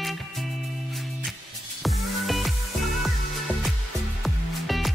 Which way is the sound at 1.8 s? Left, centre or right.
Centre.